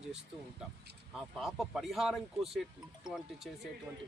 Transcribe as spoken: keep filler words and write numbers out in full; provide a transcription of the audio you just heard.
చేస్తూ ఉంటాం. ఆ పాప పరిహారం కోసేటువంటి చేసేటువంటి.